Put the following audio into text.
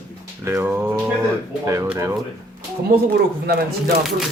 Rare, rare, rare. 겉모습으로 구분하면 진정한 프로.